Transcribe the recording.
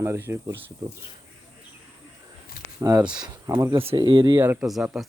আনার হিসেবে পরিচিত। আর আমার কাছে এরই আর একটা জাত আছে।